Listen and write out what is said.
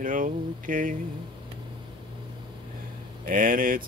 Okay. And it's